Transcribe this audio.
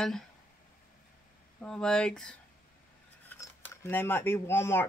Little legs. And they might be Walmart.